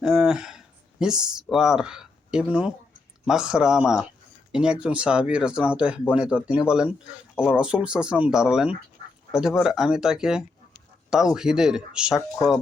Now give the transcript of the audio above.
মিসওয়ার ইবনু মাখরামা, ইনি একজন সাহাবী রচনা হতে বর্ণিত। তিনি বলেন, আল্লাহ রসুল সাল্লাল্লাহু দাঁড়ালেন, অতঃপর আমি তাকে তাওহীদের সাক্ষ্য।